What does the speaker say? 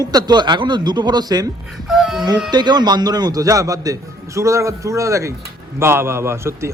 মুখটা তো এখনো দুটো ফটো সেম, মুখটাই কেমন বান্দরের মতো। যা বাদ দে, সুব্রতার কথা, সুব্রতা দেখি। বাহ বাহ বাহ, সত্যি।